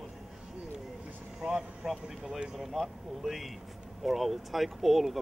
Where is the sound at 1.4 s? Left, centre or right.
Centre.